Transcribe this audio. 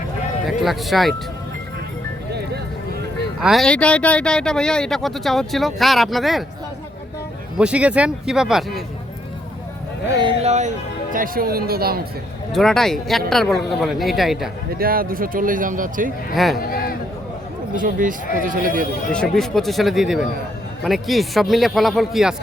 1,60,000। আর এইটা এটা এটা এটা ভাইয়া, এটা কত চা হচ্ছিল? কার আপনাদের? বসে গেছেন, কি ব্যাপার? এগুলা ভাই 400 পর্যন্ত দাম উঠছে। জোড়াটাই একটার বলেন, এটা এটা। এটা 240 দাম যাচ্ছে। হ্যাঁ। 220-25 হলে দিয়ে দেবো। 220-25 হলে দিয়ে দেবেন। মানে কি সব মিলে ফলাফল কি আজকে?